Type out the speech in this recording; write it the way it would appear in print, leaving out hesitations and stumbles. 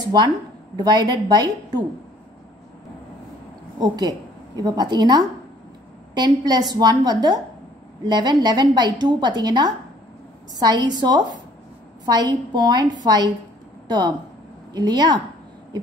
1 divided by 2. Okay, இப்போ பார்த்தீங்கன்னா 10 plus 1 வந்து 11, 11 by 2 பார்த்தீங்கன்னா size of 5.5 term இல்லையா?